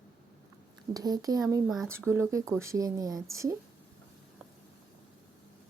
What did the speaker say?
ঢেকে আমি মাছগুলোকে কষিয়ে নিয়েছি।